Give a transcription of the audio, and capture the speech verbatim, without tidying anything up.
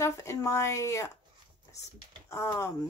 Stuff in my um.